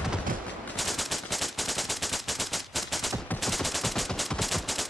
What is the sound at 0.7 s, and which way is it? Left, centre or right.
Machine gun, centre.